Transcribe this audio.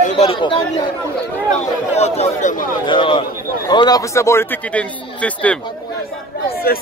Everybody up. Yeah. How do you say about the ticketing system?